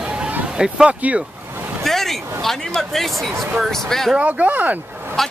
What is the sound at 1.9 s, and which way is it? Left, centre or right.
Speech, centre.